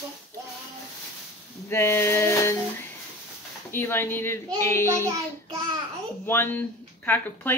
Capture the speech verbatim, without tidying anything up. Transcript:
Then Eli needed a one pack of plates.